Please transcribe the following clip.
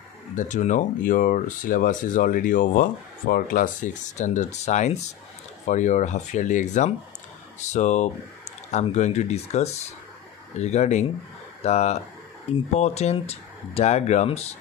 That you know your syllabus is already over for class 6 standard science for your half yearly exam. So I'm going to discuss regarding the important diagrams.